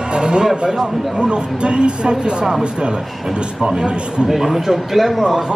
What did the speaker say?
Ja, dan moet je Jan moet nog drie setjes samenstellen en de spanning is voelbaar. Nee, je moet zo'n klemmen.